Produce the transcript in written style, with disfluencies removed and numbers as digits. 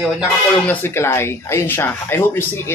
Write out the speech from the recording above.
Ayun, nakakulong na si Clay. Ayun siya. I hope you see it.